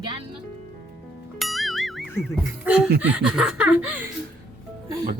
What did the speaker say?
Gan. Mag